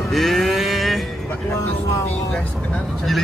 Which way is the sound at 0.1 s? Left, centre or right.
Centre.